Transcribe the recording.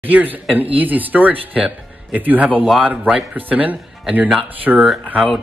Here's an easy storage tip. If you have a lot of ripe persimmon and you're not sure how